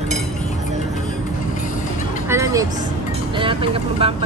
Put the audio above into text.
Ano, Nips? Tinatanggap mo ba ang